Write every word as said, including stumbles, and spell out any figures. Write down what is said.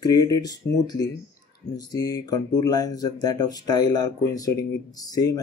Created smoothly, means the contour lines of that of style are coinciding with same.